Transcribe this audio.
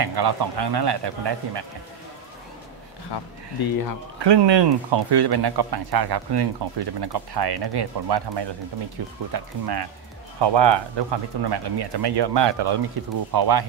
ข่งกับเราสองครั้งนั่นแหละแต่คุณได้4แมตช์ไง ครับ ดีครับ ครึ่งหนึ่งของ field จะเป็นนักกอล์ฟต่างชาติครับครึ่งหนึ่งของ field จะเป็นนักกอล์ฟไทยนั่นคือเหตุผลว่าทำไมเราถึงต้องมี Q School จัดขึ้นมา เพราะว่าด้วยความที่จำนวนแมตช์เรามีอาจจะไม่เยอะมากแต่เราต้องมี Q School เพราะว่า